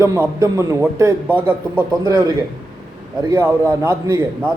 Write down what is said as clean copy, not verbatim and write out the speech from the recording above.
ಅಬ್ಡಮನ್ನು ಹೊಟ್ಟೆ ಭಾಗ ತುಂಬ ತೊಂದರೆ ಅವರಿಗೆ, ಯಾರಿಗೆ? ಅವರ ನಾದಿನಿಗೆ.